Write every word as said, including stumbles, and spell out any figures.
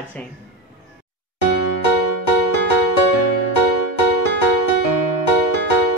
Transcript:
Singh.